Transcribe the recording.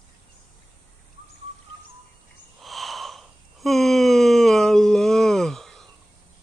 আল্লাহ।